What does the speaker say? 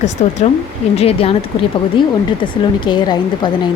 ஸ்தோத்திரம். இன்றைய தியானத்துக்குரிய பகுதி 1 தெசலோனிக்கேயர் 5:15.